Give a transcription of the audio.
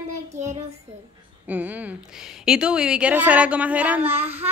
Quiero ser. ¿Y tú, Vivi, quieres ser algo más de grande?